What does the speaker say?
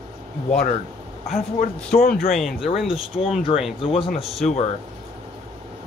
Water. I don't know what storm drains. They were in the storm drains. There wasn't a sewer.